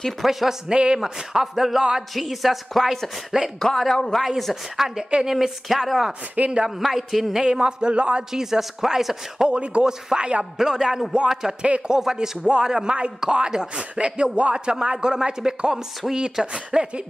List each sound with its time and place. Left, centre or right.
0.2 s speech: centre
0.7 s speech: right
0.9 s speech: centre
3.5 s speech: centre
4.7 s speech: centre
6.4 s speech: right
6.8 s speech: centre
7.4 s speech: right
8.3 s speech: centre
9.5 s speech: right
10.6 s speech: centre
16.5 s speech: right